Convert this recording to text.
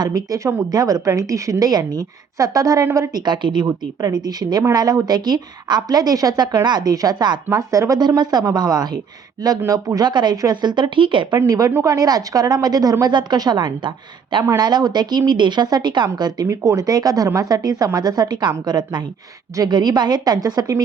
धार्मिकतेच्या मुद्द्यावर प्रणिती शिंदे यांनी सत्ताधाऱ्यांवर टीका केली होती. प्रणिती शिंदे म्हणाल्या होत्या की आपल्या देशाचा कणा, देशाचा आत्मा सर्व धर्म समभाव आहे. लग्न, पूजा करायची असेल तर ठीक आहे, पण निवडणूक आणि राजकारणामध्ये धर्मजात कशाला आणता? त्या म्हणाल्या होत्या की मी देशासाठी काम करते, मी कोणत्या एका धर्मासाठी, समाजासाठी काम करत नाही. जे गरीब आहेत त्यांच्यासाठी मी.